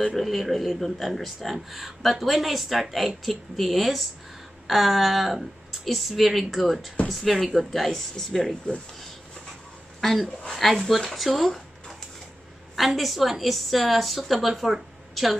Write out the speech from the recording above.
Really, really don't understand. But when I start, I take this. It's very good. It's very good, guys. It's very good. And I bought two. And this one is suitable for children.